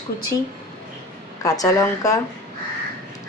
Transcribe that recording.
কুচি, কাঁচা লঙ্কা।